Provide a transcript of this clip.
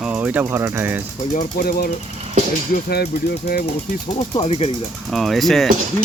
ও, ওইটা ভরাট হয়ে গেছে। হয়ে যাওয়ার পরে আবার এসডিও সাহেব, বিডিও সাহেব, ওসি, সমস্ত আধিকারিকরা ও এসে।